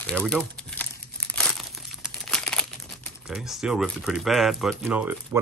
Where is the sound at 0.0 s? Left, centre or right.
Centre.